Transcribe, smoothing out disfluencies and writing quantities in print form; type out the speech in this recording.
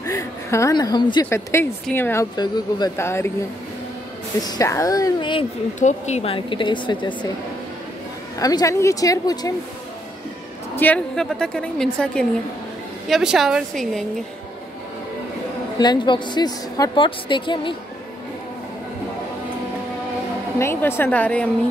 हाँ ना, मुझे पता है, इसलिए मैं आप लोगों को बता रही हूँ। पेशावर में थोक की मार्केट है इस वजह से। अम्मी जानी ये चेयर पूछें, चेयर का पता करें मिनसा के लिए, या पेशावर से ही लेंगे। Lunch boxes, hot pots देखें अम्मी, नहीं पसंद आ रहे अम्मी।